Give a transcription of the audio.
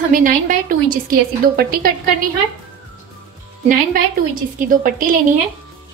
हमें 9 bye 2 inch की ऐसी दो पट्टी कट करनी है। 9 बाय 2 इंच की दो पट्टी लेनी है।